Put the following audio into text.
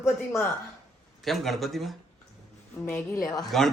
ગણપતિમાં. કેમ ગણપતિમાં? મેગી લેવા.